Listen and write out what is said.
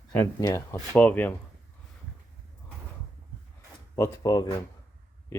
Chętnie odpowiem, podpowiem.